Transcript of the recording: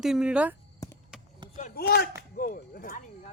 3 minute, হ্যাঁ।